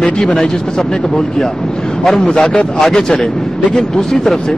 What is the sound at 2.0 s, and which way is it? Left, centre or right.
Speech, centre.